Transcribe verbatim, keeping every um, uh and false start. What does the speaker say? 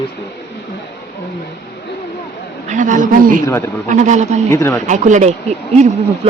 ಅಣ್ಣದಾಲ ಬನ್ನಿ, ಅಣ್ಣದಾಲ ಬನ್ನಿ. ಆಯ್ಕುಲ್ಲಡೆ. ಈ.